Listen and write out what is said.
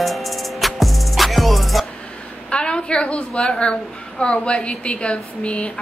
I don't care who's what or what you think of me.